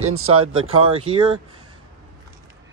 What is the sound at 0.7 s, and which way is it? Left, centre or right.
Speech, centre.